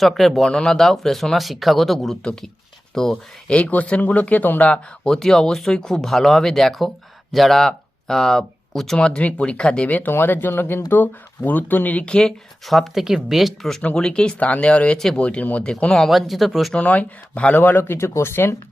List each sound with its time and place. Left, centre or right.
0.0 s speech: centre; by 4.7 s left
4.7 s speech: centre
9.0 s speech: centre
10.1 s speech: left
12.0 s speech: centre
12.6 s speech: centre
13.8 s speech: centre
14.9 s speech: centre
15.2 s speech: left
15.6 s speech: centre
16.8 s speech: left